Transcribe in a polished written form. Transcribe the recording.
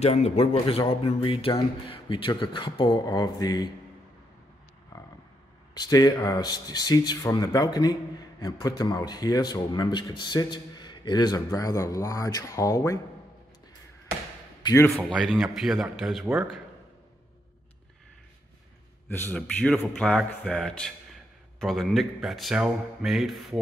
Done. The woodwork has all been redone. We took a couple of the seats from the balcony and put them out here so members could sit. It is a rather large hallway. Beautiful lighting up here, that does work. This is a beautiful plaque that Brother Nick Batzel made for